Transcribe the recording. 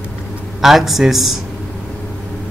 Access.